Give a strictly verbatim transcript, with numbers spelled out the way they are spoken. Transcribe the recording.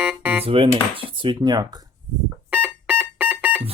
Дзвенить, цвітняк.